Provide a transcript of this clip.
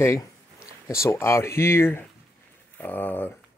Okay, and so out here,